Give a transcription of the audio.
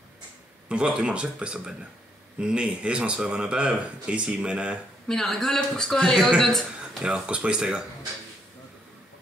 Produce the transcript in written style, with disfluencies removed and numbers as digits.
No vaata, jumala šef paistab välja. Nii, esmaspäevane päev, esimene. Mina olen ka lõpuks kohale jõudnud. Ja koos poistega.